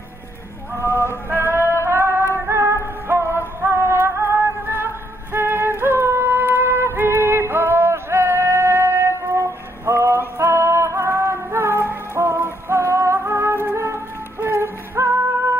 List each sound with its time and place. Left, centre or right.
0.8 s music: left
1.3 s music: right